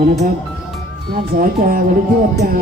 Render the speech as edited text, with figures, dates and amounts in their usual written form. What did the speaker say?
นะครับ ท่านสจวริโชติจา